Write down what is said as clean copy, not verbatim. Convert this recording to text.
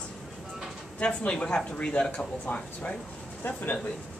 Definitely would have to read that a couple times, right? Definitely.